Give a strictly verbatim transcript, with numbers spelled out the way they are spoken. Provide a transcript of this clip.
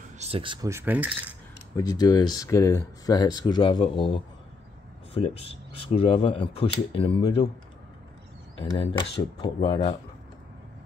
Six push pins. What you do is get a flathead screwdriver or Phillips screwdriver and push it in the middle, and then that should pop right up.